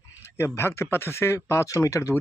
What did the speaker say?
यह भक्त पथ से 500 मीटर दूर।